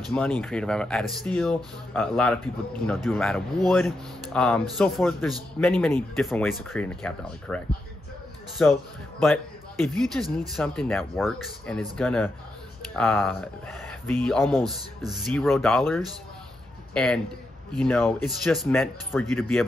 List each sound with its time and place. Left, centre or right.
0.1 s speech: centre
9.2 s a man's voice: centre